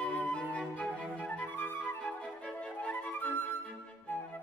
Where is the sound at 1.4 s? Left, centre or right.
Left.